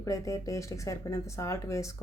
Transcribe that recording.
ఇప్పుడైతే టేస్ట్కి సరిపోయినంత సాల్ట్ వేసుకో.